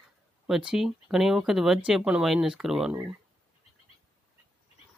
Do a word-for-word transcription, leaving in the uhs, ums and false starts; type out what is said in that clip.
પછી ઘણી વખત વચ્ચે પણ માઇનસ કરવાનું હોય.